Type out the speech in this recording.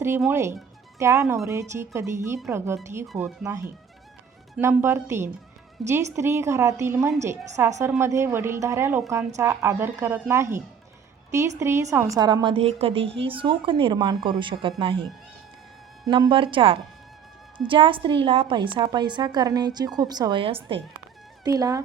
स्त्रीमुळे त्या नवऱ्याची कधीही प्रगती होत नाही. नंबर 3, जी स्त्री घरातील म्हणजे सासरमध्ये वडीलधाऱ्या लोकांचा आदर करत नाही ती स्त्री संसारामध्ये कधीही सुख निर्माण करू शकत नाही. नंबर 4, ज्या स्त्रीला पैसा पैसा करण्याची खूप सवय असते तिला.